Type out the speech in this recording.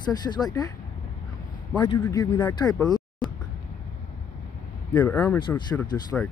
Said shit like that? Why did you give me that type of look? Yeah, but Erwin should have just like